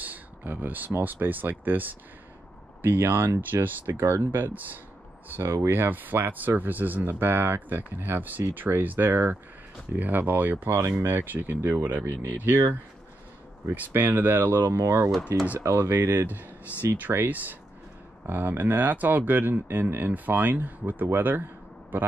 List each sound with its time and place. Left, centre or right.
0.0 s speech: right
3.5 s speech: right
3.9 s speech: right
5.4 s speech: right
5.7 s speech: right
13.7 s speech: right
15.3 s speech: right
15.9 s speech: right
18.2 s speech: right